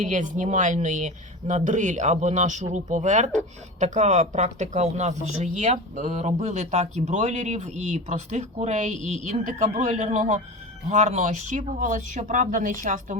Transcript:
Знімальної на дриль або на шуруповерт. Така практика у нас вже є. Робили так і бройлерів, і простих курей, і індика бройлерного. Гарно ощіпувалось, щоправда, не часто.